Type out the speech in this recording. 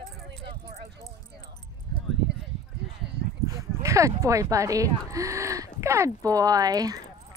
Good boy, buddy. Good boy.